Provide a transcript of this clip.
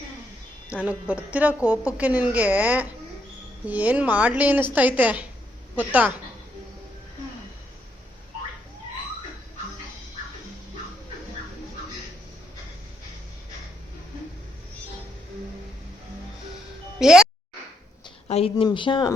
ನನಗೆ ಬರ್ತಿರೋ ಕೋಪಕ್ಕೆ ನಿನಗೆ ಏನು ಮಾಡಲಿ ಅನ್ನಿಸ್ತೈತೆ ಗೊತ್ತಾ? 5 ನಿಮಿಷ.